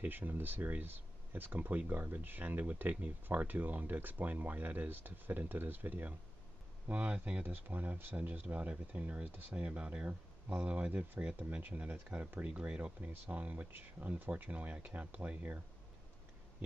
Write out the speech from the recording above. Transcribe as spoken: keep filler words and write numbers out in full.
Of the series. It's complete garbage, and it would take me far too long to explain why that is to fit into this video. Well, I think at this point I've said just about everything there is to say about Air. Although I did forget to mention that it's got a pretty great opening song, which unfortunately I can't play here.